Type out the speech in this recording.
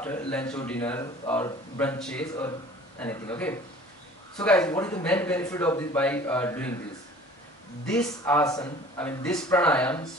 Lunch or dinner or brunches or anything. Okay. So guys, what is the main benefit of this by doing this? This asana, I mean this pranayam.